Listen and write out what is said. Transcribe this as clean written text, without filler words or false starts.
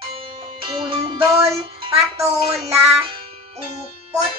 Pundol, patola, upot.